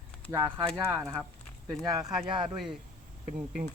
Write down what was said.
ยาฆ่าหญ้านะครับ เป็นยาฆ่าหญ้าด้วยเป็น